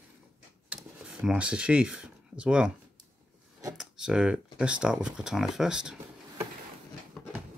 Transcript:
for Master Chief as well. So let's start with Cortana first.